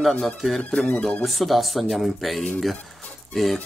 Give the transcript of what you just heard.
Andando a tenere premuto questo tasto andiamo in pairing. E